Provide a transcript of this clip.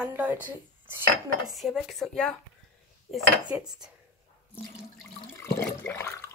Dann, Leute, schiebt mir das hier weg. So, ja, ihr seht jetzt.